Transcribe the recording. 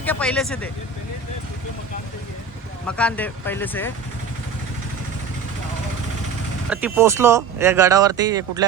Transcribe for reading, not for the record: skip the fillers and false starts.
क्या पहले से थे? मकान थे पहले से. वरती पोचलो या गडावरती. हे कुठल्या?